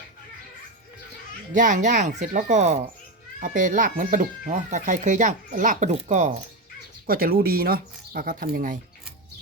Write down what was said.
ย่างย่างเสร็จแล้วก็เอาไปลาบเหมือนปลาดุกเนาะถ้าใครเคยย่างลาบปลาดุก ก็จะรู้ดีเนาะว่าเขาทำยังไง